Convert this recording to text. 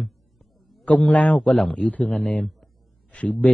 công lao của lòng yêu thương anh em, sự bền.